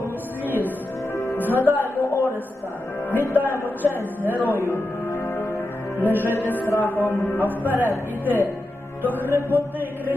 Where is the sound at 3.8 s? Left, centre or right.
Right.